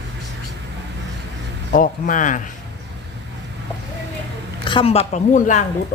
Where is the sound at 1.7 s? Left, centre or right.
Left.